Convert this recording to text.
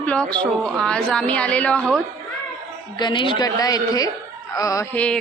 Blog. So आज आम्ही आलेलो आहोत गणेश गड्डा येथे. हे.